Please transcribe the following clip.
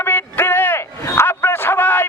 দিনে আপনারা সবাই।